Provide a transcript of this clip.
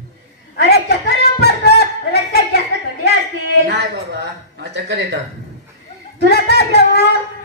अरे, चक्कर येऊन पडतो, रस्त्यात जास्त खड्डे असतील. नाही बाबा, मला चक्कर येतात. तुला काय देऊ?